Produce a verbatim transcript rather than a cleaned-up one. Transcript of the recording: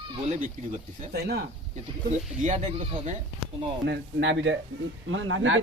বলে বিক্রি করতেছে, তাই না? কিন্তু রিয়াদ এগ্রো ফার্মে কোনো মানে নাবিটা মানে নাভি।